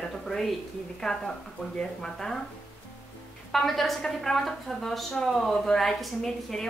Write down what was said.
Το πρωί και ειδικά τα απογεύματα. Πάμε τώρα σε κάποια πράγματα που θα δώσω δωράκι σε μια τυχερή.